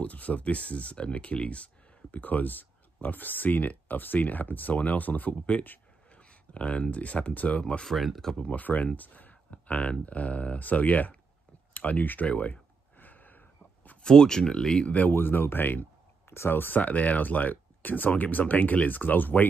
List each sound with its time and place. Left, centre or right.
0.0 s speech: left
7.8 s speech: centre
8.4 s speech: left
12.3 s a sound: left
14.0 s speech: centre
14.9 s speech: left
15.1 s speech: left